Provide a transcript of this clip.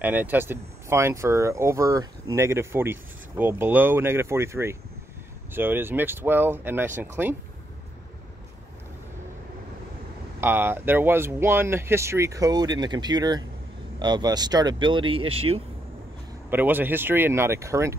And it tested fine for over negative 40, well, below negative 43. So it is mixed well and nice and clean. There was one history code in the computer of a startability issue, but it was a history and not a current